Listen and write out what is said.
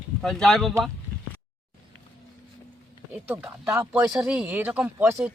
তাহলে যাই বাবা। এই তো গাদা পয়সা রে, এরকম পয়সা।